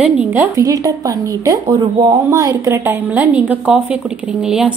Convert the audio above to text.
நீங்கள் ஃபில்டர் பண்ணிட்டு ஒரு வார்மாக இருக்கிற டைமில் நீங்கள் காஃபி குடிக்கிறீங்க இல்லையா?